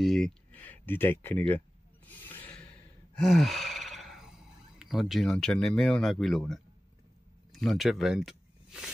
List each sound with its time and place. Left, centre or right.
0.0 s speech: centre
2.0 s a sound: centre
3.2 s speech: centre